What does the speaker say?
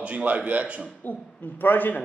Em live action? O Prodigy não.